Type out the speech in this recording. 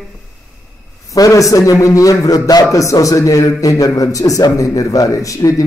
Fără să ne mâniem vreodată sau să ne enervăm. Ce înseamnă enervare? Și